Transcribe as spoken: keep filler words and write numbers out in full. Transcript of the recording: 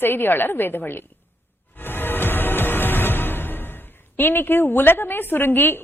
செய்தியாளர் வேதவள்ளி. இன்னைக்கு உலகமே சுருங்கி.